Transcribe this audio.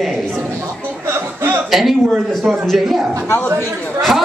Any word that starts with J, yeah. Jalapeno.